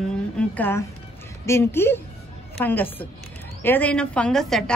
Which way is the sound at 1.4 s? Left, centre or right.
Centre.